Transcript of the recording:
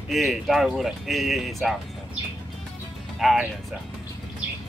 Tawe bulayi. Sawa, sawa. Aya, sawa.